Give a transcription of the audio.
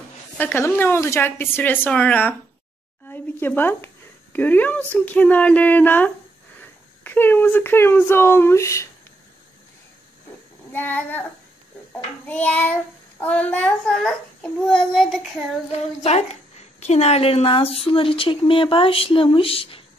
Bakalım ne olacak bir süre sonra. Aybike bak. Görüyor musun kenarlarına? Kırmızı kırmızı olmuş. Diğer ondan sonra buraları da kırmızı olacak. Bak, kenarlarından suları çekmeye başlamış.